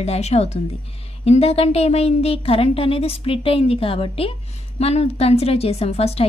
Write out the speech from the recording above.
Dash అవుతుంది. ఇందాకంటే ఏమైంది, current అనేది స్ప్లిట్ అయింది కాబట్టి మనం కన్సిడర్ చేసాం ఫస్ట్.